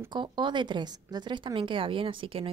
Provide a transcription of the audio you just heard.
O de 3. De 3 también queda bien, así que no hay